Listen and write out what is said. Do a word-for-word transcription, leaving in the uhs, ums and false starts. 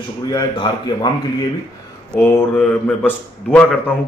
शुक्रिया है धार की आवाम के लिए भी, और मैं बस दुआ करता हूँ।